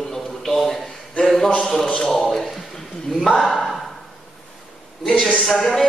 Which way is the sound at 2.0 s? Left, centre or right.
Centre.